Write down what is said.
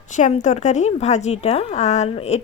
শ্যাম তরকারি ভাজিটা। আর।